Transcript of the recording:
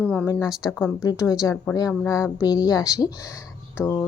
মমের নাচটা কমপ্লিট হয়ে যাওয়ার পরে আমরা বেরিয়ে আসি। তো।